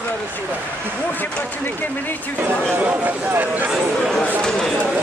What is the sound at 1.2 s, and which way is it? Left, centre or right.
Vehicle, left.